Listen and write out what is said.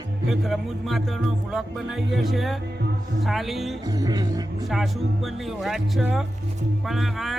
એક રમૂજ માત્રનો બ્લોક બનાવીએ છીએ. ખાલી સાસુ ઉપરની વાત છે, પણ આ.